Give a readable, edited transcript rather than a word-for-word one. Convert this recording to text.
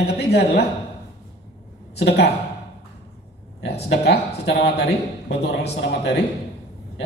Yang ketiga adalah sedekah. Ya, sedekah secara materi, bantu orang secara materi. Ya.